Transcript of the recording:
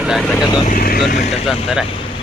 जायचं का 2 मिनिटाचं अंतर आहे.